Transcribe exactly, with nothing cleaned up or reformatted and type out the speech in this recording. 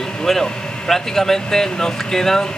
Bueno, prácticamente nos quedan